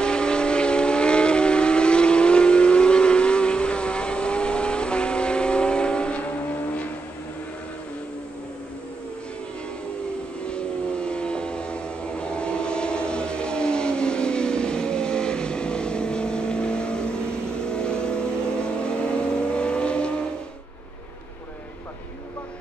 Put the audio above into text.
これ今9番。